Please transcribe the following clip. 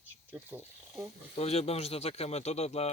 Szybciutko. Powiedziałbym, że to taka metoda dla